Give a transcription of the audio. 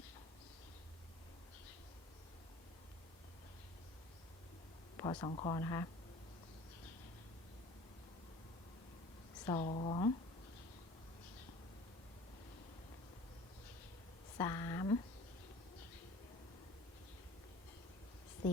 พอ2คอนะคะ 2 3